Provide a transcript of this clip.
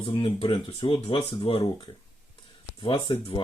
Позивним Бренд, усього 22 роки. 22.